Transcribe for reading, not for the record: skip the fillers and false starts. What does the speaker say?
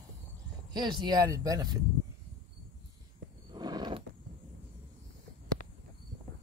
Here's the added benefit.